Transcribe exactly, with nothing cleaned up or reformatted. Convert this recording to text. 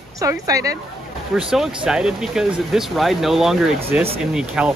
So excited. We're so excited because this ride no longer exists in the California.